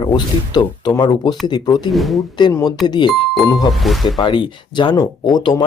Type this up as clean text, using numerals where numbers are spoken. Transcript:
অস্তিত্ব, তোমার উপস্থিতি প্রতি মুহূর্তের মধ্যে দিয়ে অনুভব করতে পারি। জানো, ও তোমার।